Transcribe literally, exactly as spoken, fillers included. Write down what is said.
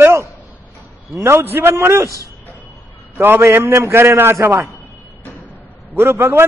ગયો, નવજીવન મળ્યું છે, તો હવે એમને એમ ઘરે ના જવાય. ગુરુ ભગવાન.